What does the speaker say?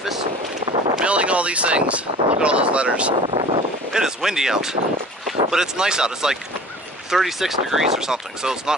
Mailing all these things. Look at all those letters. It is windy out, but it's nice out. It's like 36 degrees or something, so it's not